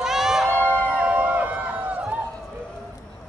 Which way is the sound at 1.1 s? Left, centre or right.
Right.